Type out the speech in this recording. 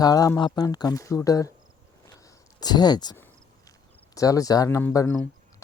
શાળામાં પણ કમ્પ્યુટર છે જ. ચાલો, 4 નંબરનું.